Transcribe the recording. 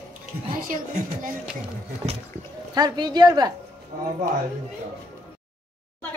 Thar piezo बा।